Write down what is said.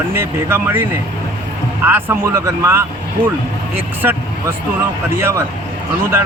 બંને ભેગા મળીને આ સમૂહ લગ્નમાં કુલ 61 વસ્તુનો કરિયાવર અનુદાન.